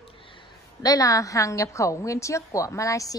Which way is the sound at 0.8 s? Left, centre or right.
Centre.